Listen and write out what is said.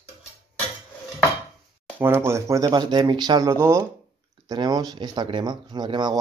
Bueno, pues después de mixarlo todo, tenemos esta crema, es una crema.